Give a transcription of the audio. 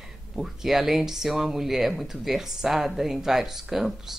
Porque além de ser uma mulher muito versada em vários campos,